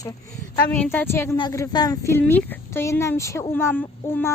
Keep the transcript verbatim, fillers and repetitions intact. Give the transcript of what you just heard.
Pamiętacie, jak nagrywałem filmik, to jedna mi się umam, uma.